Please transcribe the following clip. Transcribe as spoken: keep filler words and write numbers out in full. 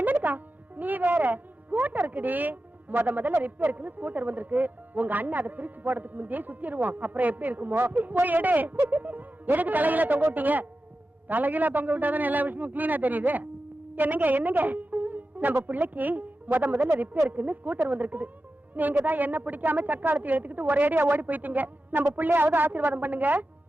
அண்ணனுக்கா? நீ வேற, ஸ்கூட்டர் இருக்குடி. முத முதல்ல ரிப்பேருக்குன்னு ஸ்கூட்டர் வந்திருக்கு. உங்க அண்ணன் அதை பிரிச்சு போடுறதுக்கு முந்தையே சுத்திடுவோம். அப்புறம் எப்படி இருக்குமோ. போய் எடு. எதுக்கு தலையில தொங்க விட்டீங்க? தலைகீழா தொங்க விட்டாதானே எல்லா விஷயமும் கிளீனா தெரியுது. என்னங்க என்னங்க, நம்ம புள்ளைக்கு முத முதல்ல ரிப்பேருக்குன்னு ஸ்கூட்டர் வந்திருக்குது. நீங்க தான் என்ன பிடிக்காம சக்காலத்தை எடுத்துக்கிட்டு ஒரேடியா ஓடி போயிட்டீங்க. நம்ம புள்ளையாவது ஆசீர்வாதம் பண்ணுங்க.